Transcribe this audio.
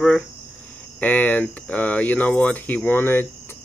And you know what, he won it.